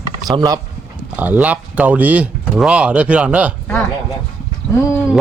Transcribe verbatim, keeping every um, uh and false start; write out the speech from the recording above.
สำหรับอ่ารับเกาหลีรอได้อพี่น้องเด้อ ค่ะ อืม